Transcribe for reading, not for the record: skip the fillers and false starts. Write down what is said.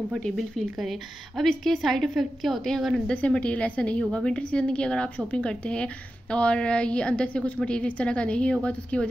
Comfortable feel करें। अब इसके साइड इफ़ेक्ट क्या होते हैं अगर अंदर से मटेरियल ऐसा नहीं होगा? विंटर सीज़न की अगर आप शॉपिंग करते हैं और ये अंदर से कुछ मटेरियल इस तरह का नहीं होगा तो उसकी वजह